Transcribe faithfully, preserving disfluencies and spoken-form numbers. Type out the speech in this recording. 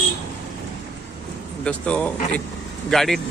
दोस्तों एक गाड़ी।